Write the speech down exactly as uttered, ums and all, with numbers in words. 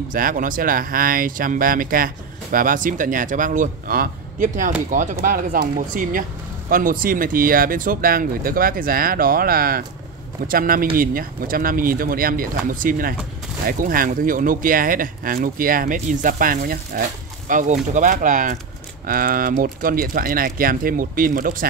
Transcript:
Giá của nó sẽ là hai trăm ba mươi k và bao sim tận nhà cho bác luôn. Đó. Tiếp theo thì có cho các bác là cái dòng một sim nhá. Con một sim này thì bên shop đang gửi tới các bác cái giá đó là một trăm năm mươi nghìn nhá, một trăm năm mươi nghìn cho một em điện thoại một sim như này. Đấy, cũng hàng của thương hiệu Nokia hết này, hàng Nokia made in Japan quá nhá. Đấy, bao gồm cho các bác là à, một con điện thoại như này kèm thêm một pin, một đốc sạc.